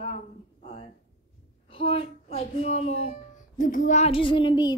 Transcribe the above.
Hunt like normal. The garage is gonna be.